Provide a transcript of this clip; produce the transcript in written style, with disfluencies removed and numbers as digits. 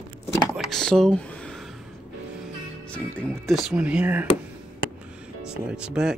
Like so. Same thing with this one here. Slides back.